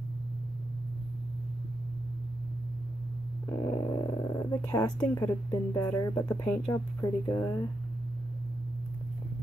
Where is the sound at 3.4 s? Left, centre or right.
Centre.